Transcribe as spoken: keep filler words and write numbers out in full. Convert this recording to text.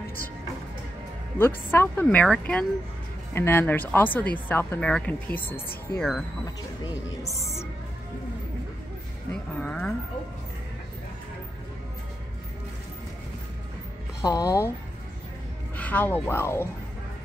Looks South American. And then there's also these South American pieces here. How much are these? They are Paul Hallowell.